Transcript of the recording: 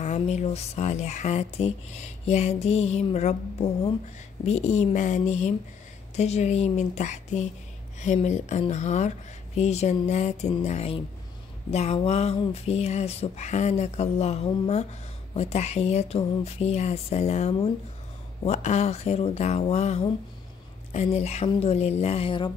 وعملوا الصالحات يهديهم ربهم بإيمانهم تجري من تحتهم الأنهار في جنات النعيم دعواهم فيها سبحانك اللهم وتحيتهم فيها سلام وآخر دعواهم أن الحمد لله رب.